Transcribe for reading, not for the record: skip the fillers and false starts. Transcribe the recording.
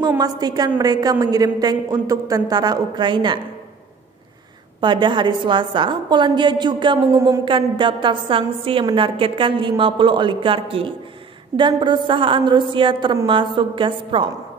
Memastikan mereka mengirim tank untuk tentara Ukraina. Pada hari Selasa, Polandia juga mengumumkan daftar sanksi yang menargetkan 50 oligarki dan perusahaan Rusia termasuk Gazprom.